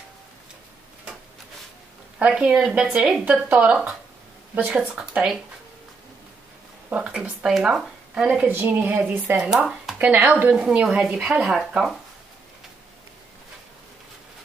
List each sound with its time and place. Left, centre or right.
2.1 s speech: centre
6.9 s speech: centre
7.4 s speech: centre
8.5 s speech: right
9.4 s speech: centre
9.9 s speech: centre
10.5 s speech: centre